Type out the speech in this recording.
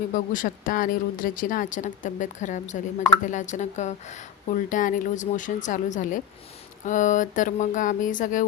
तुम्ही बघू शकता. आणि रुद्रची ना अचानक तब्येत खराब झाली, म्हणजे त्याला अचानक उलट्या आणि लूज मोशन चालू झाले. तर मग आम्ही सगळे.